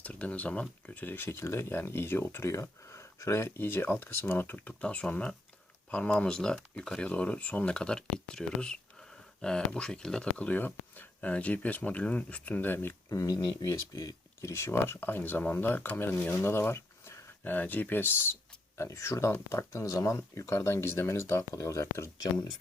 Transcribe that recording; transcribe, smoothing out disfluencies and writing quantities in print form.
Bastırdığınız zaman göçecek şekilde, yani iyice oturuyor. Şuraya iyice alt kısımdan oturttuktan sonra parmağımızla yukarıya doğru sonuna kadar ittiriyoruz. Bu şekilde takılıyor. GPS modülünün üstünde mini USB girişi var. Aynı zamanda kameranın yanında da var. GPS yani şuradan taktığınız zaman yukarıdan gizlemeniz daha kolay olacaktır. Camın.